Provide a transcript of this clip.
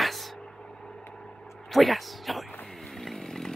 Vollgas! Jawohl.